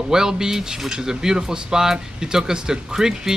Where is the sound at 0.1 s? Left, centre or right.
Centre.